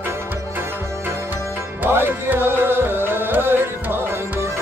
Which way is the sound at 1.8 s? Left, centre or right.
Right.